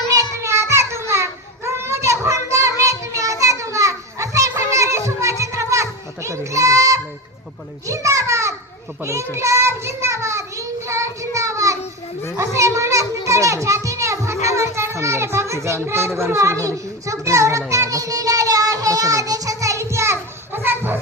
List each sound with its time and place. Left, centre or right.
0.4 s a sound: right
4.8 s children playing: right
7.9 s a sound: right
9.0 s child singing: right
12.4 s a child's voice: right
17.7 s child singing: right